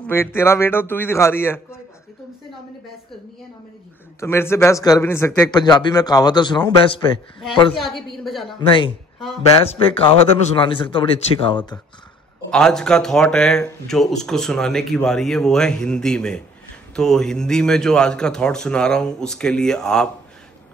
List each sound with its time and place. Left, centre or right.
0.0 s speech: centre
4.2 s speech: centre
7.9 s a woman's voice: centre
8.5 s speech: centre
12.4 s speech: centre